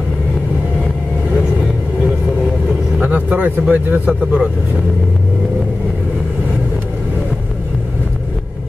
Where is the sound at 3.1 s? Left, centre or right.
Right.